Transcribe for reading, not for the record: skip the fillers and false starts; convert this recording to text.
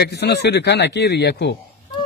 Bekti sono swi rwkha naki riya khu?